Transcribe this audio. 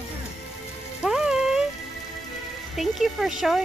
Bye. Thank you for showing.